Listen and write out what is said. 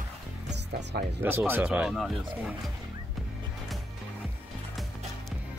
That's high as well. That's also high. No, yes.